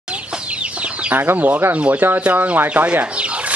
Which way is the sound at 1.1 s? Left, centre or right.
Right.